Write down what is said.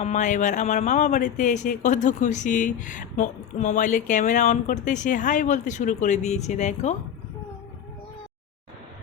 মা এবার আমার মামা বাড়িতে এসে কত খুশি, মোবাইলের ক্যামেরা অন করতে সে হাই বলতে শুরু করে দিয়েছে, দেখো।